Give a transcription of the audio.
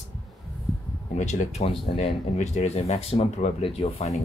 In which electrons, and then in which there is a maximum probability of finding